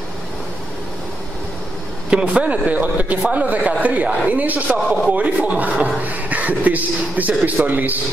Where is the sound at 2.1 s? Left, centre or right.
Right.